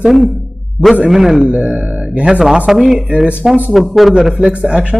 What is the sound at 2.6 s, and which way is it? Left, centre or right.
Speech, centre.